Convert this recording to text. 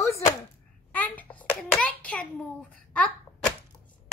Closer, and the neck can move up.